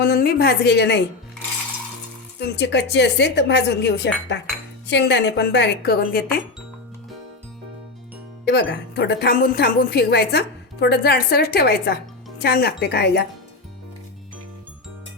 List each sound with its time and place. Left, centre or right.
0.0 s a woman's voice: left
2.4 s a woman's voice: left
8.4 s a woman's voice: left